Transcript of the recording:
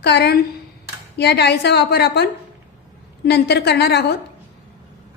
कारण या डाळीचा वापर आपण नंतर करणार आहोत.